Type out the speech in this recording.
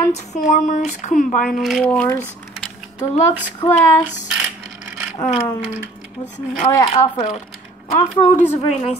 Transformers Combiner Wars Deluxe Class. What's the name? Oh yeah, Off-Road. Off-Road is a very nice